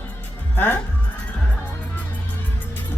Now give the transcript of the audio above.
ฮะ